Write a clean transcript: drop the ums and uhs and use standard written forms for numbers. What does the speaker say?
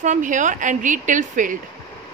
From here and read till filled.